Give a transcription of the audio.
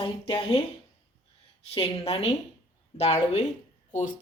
साहित्य आहे शेंगदाणे, डाळवे,